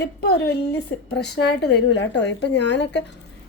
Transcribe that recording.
ഇപ്പോൾ ഒരു വലിയ പ്രശ്നമായിട്ട് വരില്ല കേട്ടോ. ഇപ്പം ഞാനൊക്കെ